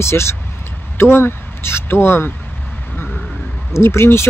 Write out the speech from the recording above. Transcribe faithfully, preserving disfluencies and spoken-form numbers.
То, что не принесет.